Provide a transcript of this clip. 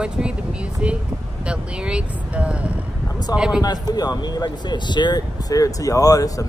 Poetry, the music, the lyrics, the I mean, it's all a nice video. I mean, like you said, share it to your artists. I